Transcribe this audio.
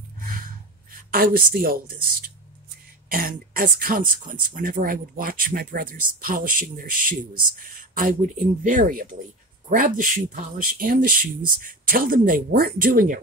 I was the oldest, and as a consequence, whenever I would watch my brothers polishing their shoes, I would invariably grab the shoe polish and the shoes, tell them they weren't doing it.